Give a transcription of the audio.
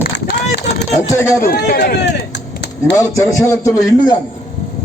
అంతేకాదు, ఇవాళ చలశాలంలో ఇల్లు కానీ,